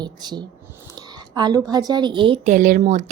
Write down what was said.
নিচ্ছি। আলু ভাজার এই তেলের মধ্যে।